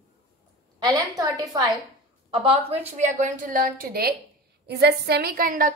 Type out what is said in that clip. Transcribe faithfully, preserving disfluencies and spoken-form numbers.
L M thirty-five, about which we are going to learn today, is a semiconductor.